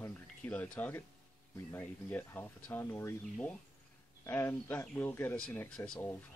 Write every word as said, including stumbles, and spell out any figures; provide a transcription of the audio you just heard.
hundred kilo target. We may even get half a ton or even more, and that will get us in excess of